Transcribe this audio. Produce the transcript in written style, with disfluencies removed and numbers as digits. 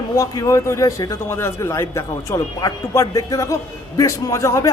মোয়া কীভাবে তৈরি হয় সেটা তোমাদের আজকে লাইভ দেখাবো। চলো part two part দেখতে থাকো, বেশ মজা হবে।